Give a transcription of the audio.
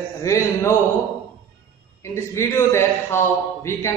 We will know in this video that how we can